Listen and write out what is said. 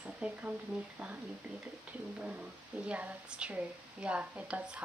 I think underneath that you'd be a bit too warm. Yeah, that's true. Yeah, it does.